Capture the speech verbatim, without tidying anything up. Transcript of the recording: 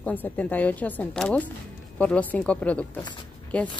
Con setenta y ocho centavos por los cinco productos, que es.